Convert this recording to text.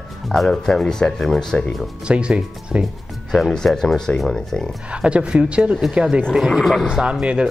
अगर family settlement सही हो। सही सही सही। फैमिली सेटलमेंट सही होनी चाहिए। अच्छा, फ्यूचर क्या देखते हैं कि पाकिस्तान में अगर